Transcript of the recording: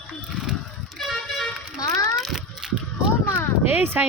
মা, ও মা। এই।